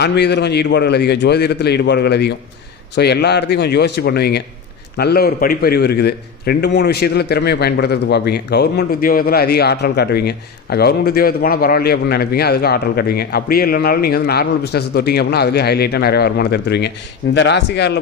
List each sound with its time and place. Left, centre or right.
0.0 s a man's voice: left